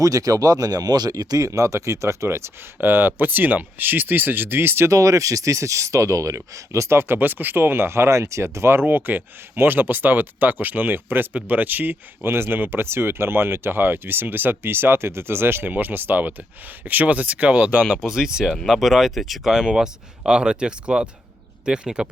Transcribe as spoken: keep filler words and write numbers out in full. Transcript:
Будь-яке обладнання може йти на такий тракторець. Е, по цінам шість тисяч двісті доларів, шість тисяч сто доларів. Доставка безкоштовна, гарантія два роки. Можна поставити також на них прес-підбирачі, вони з ними працюють, нормально тягають. вісімдесят п'ятдесят Д Т З-шний можна ставити. Якщо вас зацікавила дана позиція, набирайте, чекаємо вас. Агротехсклад, техніка.